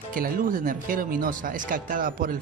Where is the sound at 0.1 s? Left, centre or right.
Right.